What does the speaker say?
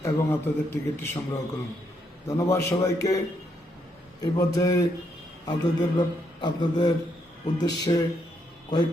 এবং আপনাদের টিকিটটি সংগ্রহ করুন। ধন্যবাদ সবাইকে। এই পর্যায়ে আপনাদের উদ্দেশ্যে কয়েক।